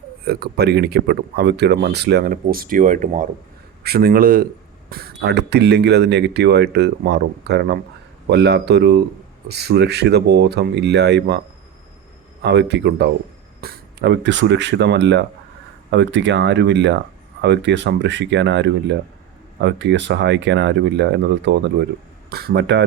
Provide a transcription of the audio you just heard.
പരിഗണിക്കപ്പെടും. ആ വ്യക്തിയുടെ മനസ്സിൽ അങ്ങനെ പോസിറ്റീവായിട്ട് മാറും. പക്ഷെ നിങ്ങൾ അടുത്തില്ലെങ്കിൽ അത് നെഗറ്റീവായിട്ട് മാറും. കാരണം വല്ലാത്തൊരു സുരക്ഷിത ബോധം ഇല്ലായ്മ ആ വ്യക്തിക്കുണ്ടാവും. ആ വ്യക്തി സുരക്ഷിതമല്ല, ആ വ്യക്തിക്ക് ആരുമില്ല, ആ വ്യക്തിയെ സംരക്ഷിക്കാൻ ആരുമില്ല, ആ വ്യക്തിയെ സഹായിക്കാൻ ആരുമില്ല എന്നുള്ള തോന്നൽ വരും. മറ്റാരും.